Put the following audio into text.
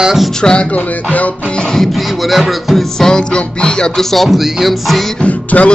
Last track on the LP, EP, whatever the three songs gonna be. I'm just off the MC. Tell